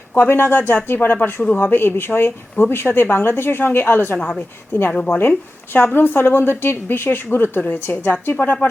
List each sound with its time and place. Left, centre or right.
0.2 s a woman's voice: left
4.2 s speech: centre
5.0 s a woman's voice: left